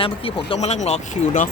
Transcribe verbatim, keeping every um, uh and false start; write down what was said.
เมื่อกี้ผมต้องมานั่งรอคิวเนาะ